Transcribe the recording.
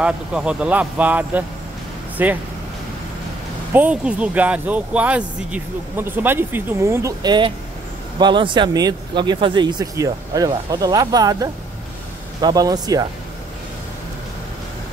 Com a roda lavada, certo? Poucos lugares, ou quase, uma das coisas mais difíceis do mundo é balanceamento. Alguém fazer isso aqui, ó. Olha lá, roda lavada para balancear.